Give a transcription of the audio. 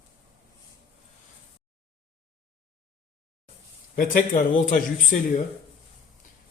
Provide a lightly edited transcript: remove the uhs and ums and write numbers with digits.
Ve tekrar voltaj yükseliyor.